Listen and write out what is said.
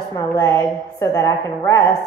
My leg so that I can rest.